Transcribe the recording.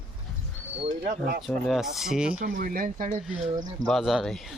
চলে আসছি বাজারে।